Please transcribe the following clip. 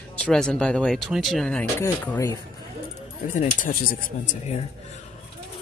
It's resin, by the way. $22.99. Good grief. Everything I touch is expensive here.